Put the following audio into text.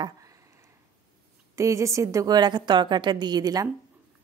তো এই যে সেদ্ধ করে রাখা তরকাটা দিয়ে দিলাম।